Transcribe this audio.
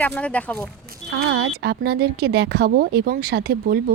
আপনাদের দেখাবো। আজ আপনাদেরকে দেখাবো এবং সাথে বলবো।